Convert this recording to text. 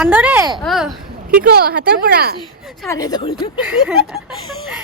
বান্দৰে কি ক হাতৰ পৰা? চাৰে।